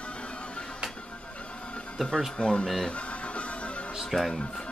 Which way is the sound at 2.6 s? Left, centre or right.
Centre.